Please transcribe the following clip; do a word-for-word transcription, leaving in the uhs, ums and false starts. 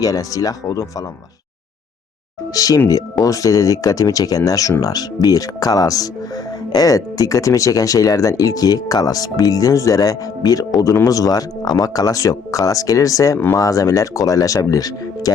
Gelen silah, odun falan var. Şimdi o sitede dikkatimi çekenler şunlar. bir. Kalas. Evet, dikkatimi çeken şeylerden ilki kalas. Bildiğiniz üzere bir odunumuz var ama kalas yok. Kalas gelirse malzemeler kolaylaşabilir.